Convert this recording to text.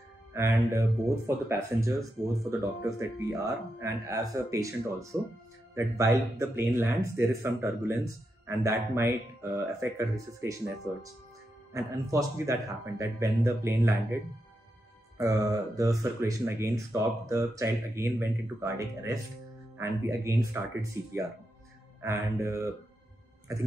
And both for the passengers, both for the doctors that we are, and as a patient also, that while the plane lands, there is some turbulence and that might affect our resuscitation efforts. And unfortunately that happened, that when the plane landed, the circulation again stopped, the child again went into cardiac arrest, and we again started CPR. And I think